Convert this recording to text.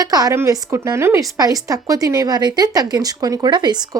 కారం వేసుకుంటున్నాను. మీరు స్పైస్ తక్కువ తినేవారైతే తగ్గించుకొని కూడా వేసుకో.